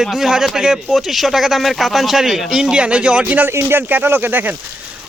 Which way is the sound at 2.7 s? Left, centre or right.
Right.